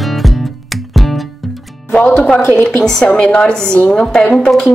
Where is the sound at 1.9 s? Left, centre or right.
Centre.